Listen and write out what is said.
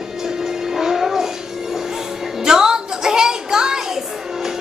Don't, hey guys!